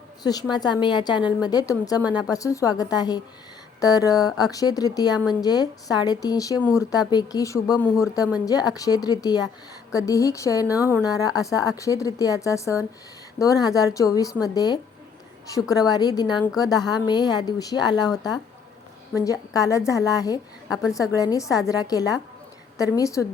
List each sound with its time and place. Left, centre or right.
0.2 s a woman's voice: centre